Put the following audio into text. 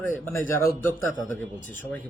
মানে যারা উদ্যোক্তা তাদেরকে বলছি, সবাইকে।